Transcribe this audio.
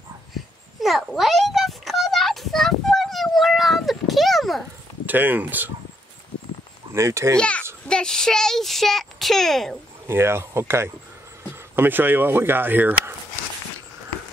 No, what do you guys call that stuff when you were on the camera? Tunes. New tunes. Yeah, the Shade Ship 2. Yeah, okay. Let me show you what we got here.